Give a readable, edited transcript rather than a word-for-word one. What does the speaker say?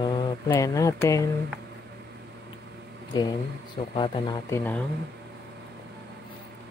Applyan natin. Then, sukatan natin ng